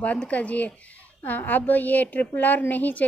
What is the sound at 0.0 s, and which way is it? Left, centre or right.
Speech, left.